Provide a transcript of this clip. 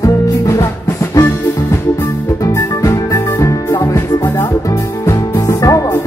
Звуки градский. Дамы и господа, соло.